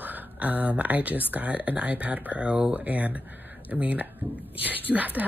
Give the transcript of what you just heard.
I just got an iPad Pro, and I mean, you have to